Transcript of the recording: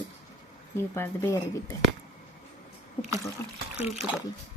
ನೀರು ಪಾಡ್ದು ಬೇರೆ ದಿಪ್ಪೆ. ಉಪ್ಪು ಕೊರ್ಲು, ಉಪ್ಪು ಕೊರ್ಲು.